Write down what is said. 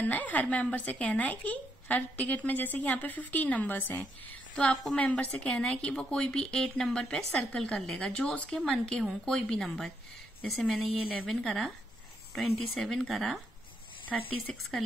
है, हर मेंबर से कहना है कि हर टिकट में जैसे कि यहाँ पे 15 नंबर्स हैं, तो आपको मेंबर से कहना है कि वो कोई भी 8 नंबर पे सर्कल कर लेगा, जो उसके मन के हों, कोई भी नंबर। जैसे मैंने ये 11 करा, 27 करा, 36 कर।